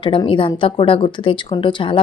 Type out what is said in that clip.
ఇదంతా కూడా గుర్తు తెచ్చుకుంటూ చాలా.